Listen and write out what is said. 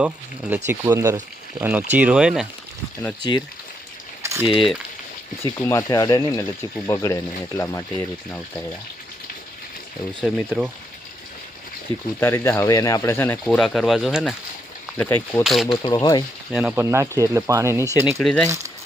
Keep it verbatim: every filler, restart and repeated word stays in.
એટલે ચીકુ અંદર એનો ચીર હોય ને, એનો ચીર એ ચીકુ માથે અડે નહીં ને, એટલે ચીકુ બગડે નહીં, એટલા માટે એ રીતના ઉતાર્યા. એવું છે મિત્રો. ચીકુ ઉતારી દે. હવે એને આપણે છે ને કોરા કરવા જો ને, એટલે કંઈક કોથળો બોથળો હોય એના પર નાખીએ એટલે પાણી નીચે નીકળી જાય.